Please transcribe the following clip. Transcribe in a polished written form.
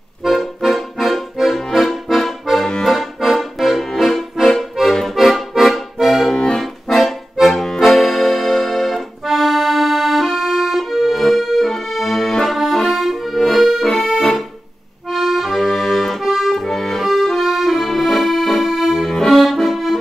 (no speech)